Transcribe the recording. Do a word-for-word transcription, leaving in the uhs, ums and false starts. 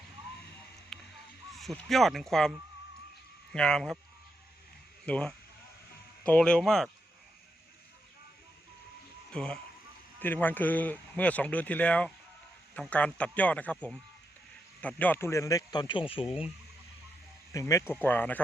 สุดยอดแห่งความ งามครับ ดูฮะ โตเร็วมาก ดูฮะ ที่สำคัญคือเมื่อสองเดือนที่แล้ว ทำการตัดยอดนะครับผม ตัดยอดทุเรียนเล็กตอนช่วงสูง หนึ่งเมตรกว่าๆนะครับ